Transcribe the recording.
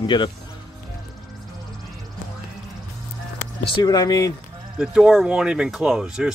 Get a. You see what I mean? The door won't even close. There's